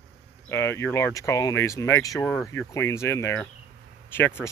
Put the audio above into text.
Your large colonies, make sure your queen's in there. Check for